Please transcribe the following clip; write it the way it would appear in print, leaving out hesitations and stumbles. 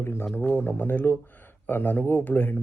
ನನಗೂ ನಮ್ಮ ಮನೇಲೂ ನನಗೂ ಒಬ್ಬಳು ಹೆಣ್ಣು.